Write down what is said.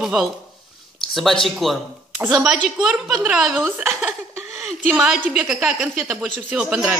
Собачий корм. Собачий корм понравился. Тима, а тебе какая конфета больше всего понравилась?